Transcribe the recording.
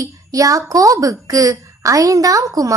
யாக்கோபுக்கு ஐந்தாம்.